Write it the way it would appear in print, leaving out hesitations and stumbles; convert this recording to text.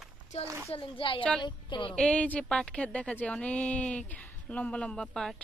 চলেন চলেন যাই। চল। এই যে পাট ক্ষেত দেখা যায়, অনেক লম্বা লম্বা পাট।